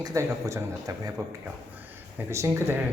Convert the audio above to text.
싱크대가 고장났다고 해볼게요. 그 싱크대를